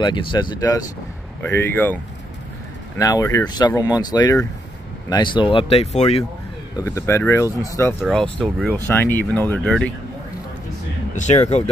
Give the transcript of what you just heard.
Like it says it does. Well, here you go. Now we're here several months later. Nice little update for you. Look at the bed rails and stuff. They're all still real shiny, even though they're dirty. The Ceracoat